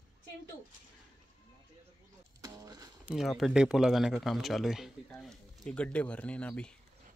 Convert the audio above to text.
चिंटू. यहाँ पे डेपो लगाने का काम चालू है. ये गड्ढे भरने ना अभी.